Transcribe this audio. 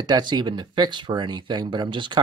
That's even the fix for anything, but I'm just kind